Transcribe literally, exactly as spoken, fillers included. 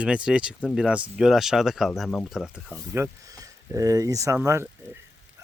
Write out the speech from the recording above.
Metreye çıktım. Biraz göl aşağıda kaldı. Hemen bu tarafta kaldı göl. Ee, insanlar.